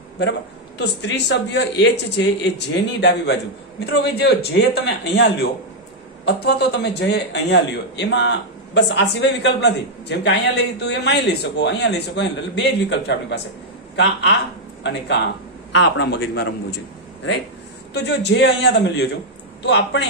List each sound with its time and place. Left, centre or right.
0.2 s a man's voice: left
17.9 s a man's voice: left